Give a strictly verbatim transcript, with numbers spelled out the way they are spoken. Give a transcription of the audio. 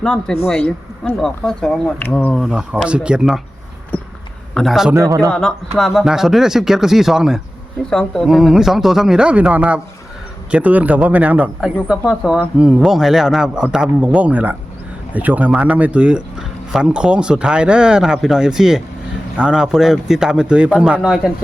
นอนสวยๆอยู่ มันออกข้อสองหมด โอ้เนาะออกสิบเจ็ดเนาะก็น่าสนเด้อพ่อเนาะ เนาะว่าบ่ น่าสนด้วยสิบเจ็ดกับสี่สองเนี่ย ที่สองตัว อืมมีสองตัวซ้ำนี่เด้อพี่น้องนะครับเขียนตัวอื่นกับว่าไม่นหยังดอก อายุกับพ่อสอ อืมวงให้แล้วนะครับเอาตามวงวงนี่แหละให้โชคให้มานะไม่ตุ้ยฝันโค้งสุดท้ายเด้อนะครับพี่น้อง เอฟ ซี เอานะครับผู้ใดติดตามไม่ตุ้ยผู้มัก น้อยๆจัน